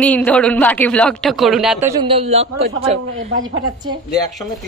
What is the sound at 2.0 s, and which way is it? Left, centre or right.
Speech, centre.